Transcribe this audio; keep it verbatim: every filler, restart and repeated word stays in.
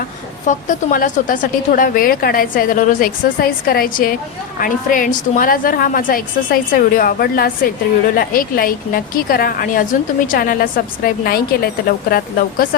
फक्त तुम्हाला स्वतःसाठी थोडा वेळ काढायचा आहे, दररोज एक्सरसाइज करायची आहे. आणि फ्रेंड्स, तुम्हाला जर हा माझा एक्सरसाइजचा व्हिडिओ आवडला असेल तर व्हिडिओला एक लाईक नक्की करा आणि अजून तुम्ही चॅनलला सबस्क्राईब नाही केलं आहे तर लवकरात लवकर.